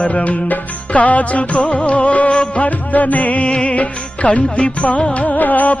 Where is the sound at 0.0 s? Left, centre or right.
Left.